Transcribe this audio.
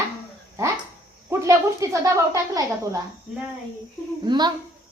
हा, कुठल्या गोष्टीचा दबाव टाकलाय का तुला? नाही. मग?